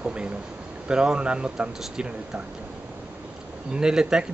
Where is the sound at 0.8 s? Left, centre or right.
Centre.